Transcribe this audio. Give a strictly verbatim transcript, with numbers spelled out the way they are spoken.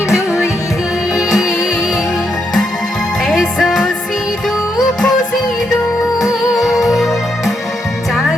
Loini. Eso sidu pusidu.